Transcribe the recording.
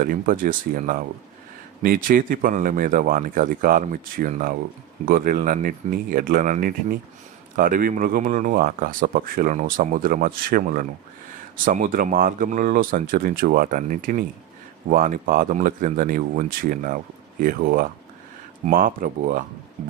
విస్తరింపజేసి ఉన్నావు. నీ చేతి పనుల మీద వానికి అధికారం ఇచ్చి ఉన్నావు. గొర్రెలనన్నిటినీ, ఎడ్లనన్నిటినీ, అడవి మృగములను, ఆకాశ పక్షులను, సముద్ర మత్స్యములను, సముద్ర మార్గములలో సంచరించు వాటన్నిటినీ వాని పాదముల క్రింద నీవు ఉంచి ఉన్నావు. యెహోవా మా ప్రభువా,